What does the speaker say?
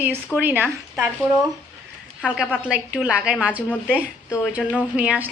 Use করি না, তারপরও হালকা পাতলা একটু লাগাই মাঝে মধ্যে, তো ওই জন্য নিয়ে আসলাম।